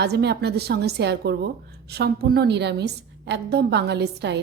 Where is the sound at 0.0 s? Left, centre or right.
Right.